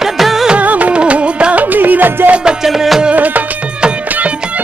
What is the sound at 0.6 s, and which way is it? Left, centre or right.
Music, right.